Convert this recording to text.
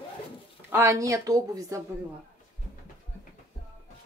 А, нет, обувь забыла.